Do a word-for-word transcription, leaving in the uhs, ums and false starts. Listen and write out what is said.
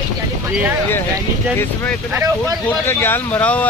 ये ये है, इसमें इतना फूट फूट के ज्ञान भरा हुआ।